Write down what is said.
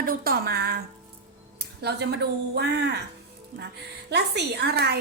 ดูต่อมา เราจะมาดูว่า นะราศีอะไร